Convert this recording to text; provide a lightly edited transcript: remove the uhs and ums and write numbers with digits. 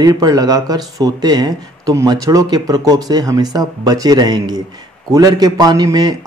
शरीर पर लगाकर सोते हैं तो मच्छरों के प्रकोप से हमेशा बचे रहेंगे। कूलर के पानी में।